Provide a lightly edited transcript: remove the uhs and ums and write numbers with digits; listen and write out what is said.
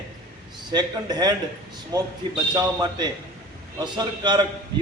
Second hand સ્મોકથી બચાવવા માટે અસરકારક.